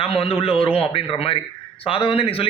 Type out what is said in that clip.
நாம் வந்து உள்ளே வருவோம் அப்படின்ற மாதிரி. ஸோ அதை வந்து நீ சொல்லி.